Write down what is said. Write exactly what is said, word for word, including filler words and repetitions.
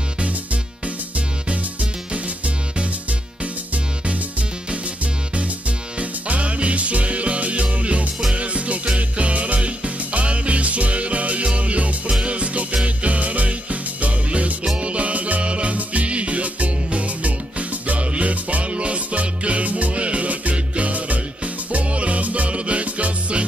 A mi suegra yo le ofrezco que caray, a mi suegra yo le ofrezco que caray, darle toda garantía, como no, darle palo hasta que muera, que caray, por andar de casa en